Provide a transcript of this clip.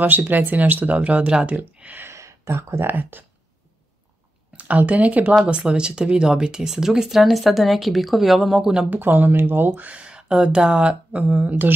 Vaši preci nešto dobro odradili. Tako da, eto. Ali te neke blagoslove ćete vi dobiti. Sa druge strane, sada neki bikovi ovo mogu na bukvalnom nivou da